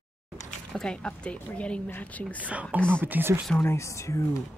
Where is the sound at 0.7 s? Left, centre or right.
Centre.